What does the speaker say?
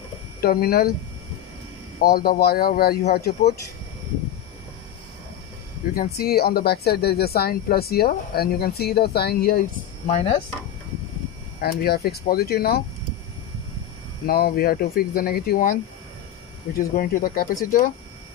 Terminal, all the wire where you have to put. You can see on the back side there is a sign plus here, and you can see the sign here it's minus, and we have fixed positive now. Now we have to fix the negative one, which is going to the capacitor.